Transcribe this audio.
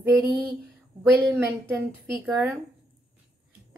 Very well maintained figure.